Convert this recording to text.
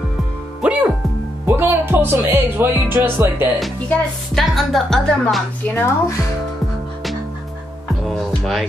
What are you? We're going to post some eggs. Why are you dressed like that? You gotta stunt on the other moms, you know? Oh my.